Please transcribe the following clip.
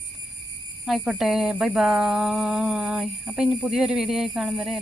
ആയിക്കോട്ടെ, bye bye. അപ്പോൾ ഇനി പുതിയൊരു വീഡിയോ ആയി കാണും വരെ.